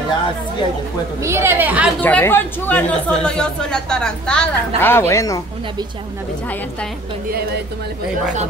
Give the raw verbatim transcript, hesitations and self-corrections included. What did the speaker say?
Ya sí hay descuento. Mire, ve, anduve con Chuga, no solo yo soy la atarantada. Ah, bueno. Una bicha, una bicha allá está escondida y va a tomarle foto.